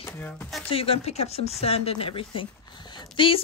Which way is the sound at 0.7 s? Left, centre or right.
Centre.